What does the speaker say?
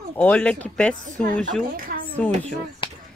Olha que pé sujo, sujo.